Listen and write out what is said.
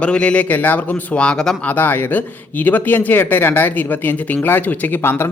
Rubber വിലയിലേക്ക് എല്ലാവർക്കും സ്വാഗതം. അതായത് 25/8/2025 തിങ്കളാഴ്ച ഉച്ചയ്ക്ക് 12.